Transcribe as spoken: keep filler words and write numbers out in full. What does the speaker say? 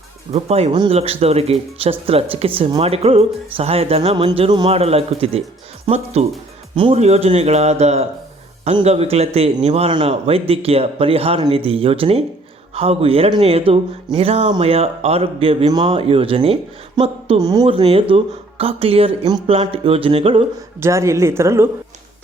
ರೂಪಾಯಿ ಒಂದು ಲಕ್ಷದವರೆಗೆ ಶಸ್ತ್ರ ಚಿಕಿತ್ಸೆ ಮಾಡಿಕೊಳ್ಳಲು ಸಹಾಯಧನ ಮಂಜೂರು ಮಾಡಲಾಗುತ್ತಿದೆ. ಮತ್ತು ಮೂರು ಯೋಜನೆಗಳಾದ ಅಂಗವಿಕಲತೆ ನಿವಾರಣಾ ವೈದ್ಯಕೀಯ ಪರಿಹಾರ ನಿಧಿ ಯೋಜನೆ ಹಾಗೂ ಎರಡನೆಯದು ನಿರಾಮಯ ಆರೋಗ್ಯ ವಿಮಾ ಯೋಜನೆ ಮತ್ತು ಮೂರನೆಯದು ಕಾಕ್ಲಿಯರ್ ಇಂಪ್ಲಾಂಟ್ ಯೋಜನೆಗಳು ಜಾರಿಯಲ್ಲಿ ತರಲು.